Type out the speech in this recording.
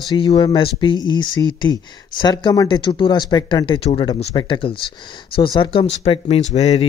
CUMSPECT. Circum అంటే చుట్టూరా, SPECT అంటే చూడడం, spectacles. So circumspect means very